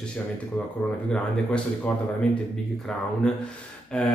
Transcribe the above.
Successivamente con la corona più grande. Questo ricorda veramente il Big Crown.